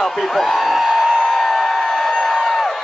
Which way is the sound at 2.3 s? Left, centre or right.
Centre.